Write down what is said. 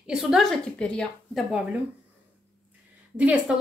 И сюда же теперь я добавлю 2 столовые.